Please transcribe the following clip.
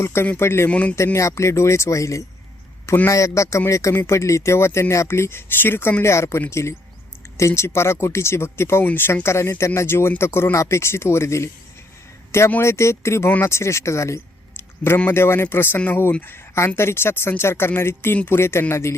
कमी पडले म्हणून त्यांनी आपले डोळेच वाहिले. पुन्हा एकदा कमळे कमी पडली तेव्हा त्यांनी आपली शिरकमले अर्पण केली. त्यांची पराकोटीची भक्ती पाहून शंकराने त्यांना जिवंत करून अपेक्षित वर दिले. त्यामुळे ते त्रिभुवनात श्रेष्ठ झाले. ब्रह्मदेवाने प्रसन्न होऊन अंतरिक्षात संचार करणारी तीन पुरे त्यांना दिली.